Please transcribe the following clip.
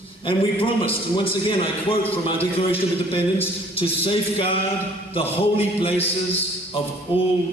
And we promised, and once again I quote from our Declaration of Independence, to safeguard the holy places of all.